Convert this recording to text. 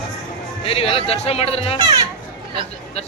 ಏ, ನೀವೆಲ್ಲ ದರ್ಶನ ಮಾಡಿದ್ರನ? ದರ್ಶನ.